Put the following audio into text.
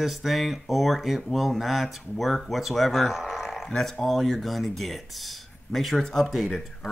This thing or it will not work whatsoever. And that's all you're going to get. Make sure it's updated. All